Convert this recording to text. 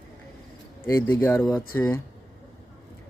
এইদিকে আরও আছে।